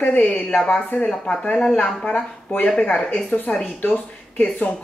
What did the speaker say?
De la base de la pata de la lámpara voy a pegar estos aritos que son